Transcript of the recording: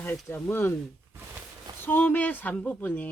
할 점은 소매 3부분에.